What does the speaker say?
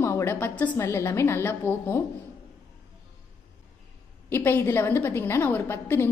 மாவோட பச்சை ஸ்மெல் எல்லாமே நல்லா போகும். இப்போ இதில் வந்து பார்த்திங்கன்னா நான் ஒரு 10 நிமிஷம்.